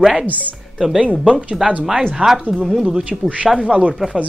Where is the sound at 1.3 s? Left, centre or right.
Right.